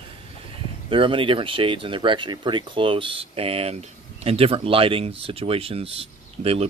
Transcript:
There are many different shades, and they're actually pretty close, and in different lighting situations, they look